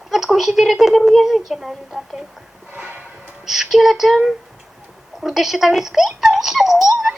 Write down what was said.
Matko, mi się nie regeneruje życie na dodatek. Szkieletem. Kurde, jeszcze tam jest creeper, się zginę.